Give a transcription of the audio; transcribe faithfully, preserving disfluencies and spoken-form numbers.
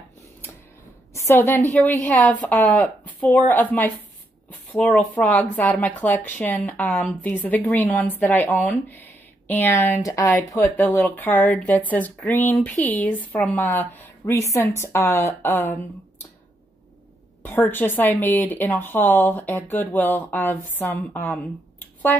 So then here we have uh, four of my floral frogs out of my collection. Um, these are the green ones that I own. And I put the little card that says green peas from a recent uh, um, purchase I made in a haul at Goodwill of some um, flash.